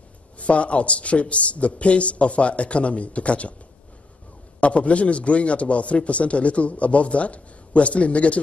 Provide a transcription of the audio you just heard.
Far outstrips the pace of our economy to catch up. Our population is growing at about 3%, a little above that. We are still in negative.